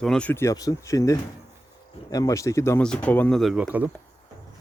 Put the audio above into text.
Ona süt yapsın. Şimdi en baştaki damızlık kovanına da bir bakalım.